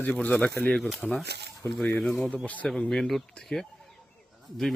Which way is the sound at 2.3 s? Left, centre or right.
Left.